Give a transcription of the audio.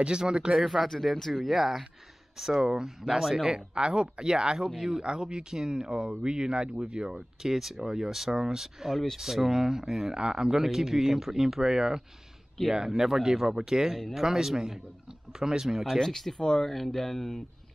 I just want to clarify to them too. Yeah. So that's it. I know. I hope. Yeah, I hope you. I hope you can reunite with your kids or your sons Always pray. soon. And I'm gonna keep you in prayer. Yeah, never give up. Okay. Promise me. Promise me. Okay. I'm 64, and then.